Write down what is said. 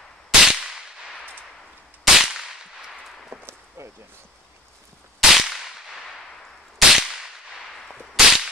Ahí tienes.